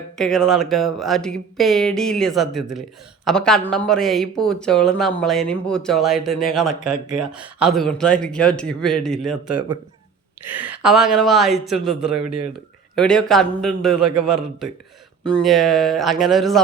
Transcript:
ഒക്കെ ഇങ്ങനെ നടക്കുക, അവറ്റക്ക് പേടിയില്ല സത്യത്തിൽ. അപ്പം കണ്ണൻ പറയുക, ഈ പൂച്ചകൾ നമ്മളേനെയും പൂച്ചകളായിട്ട് തന്നെ കണക്കാക്കുക, അതുകൊണ്ടായിരിക്കും അവറ്റക്ക് പേടിയില്ലാത്തത്. അപ്പം അങ്ങനെ വായിച്ചിട്ടുണ്ട് ഇത്ര എവിടെയാണ് എവിടെയോ കണ്ടിട്ടുണ്ട് എന്നൊക്കെ പറഞ്ഞിട്ട്. അങ്ങനെ ഒരു.